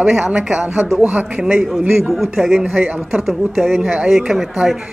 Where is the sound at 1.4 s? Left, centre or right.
Centre.